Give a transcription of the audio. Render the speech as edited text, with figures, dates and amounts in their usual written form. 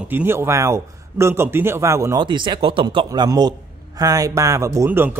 Tín hiệu vào. Đường cổng tín hiệu vào của nó thì sẽ có tổng cộng là 1, 2, 3 và 4 đường.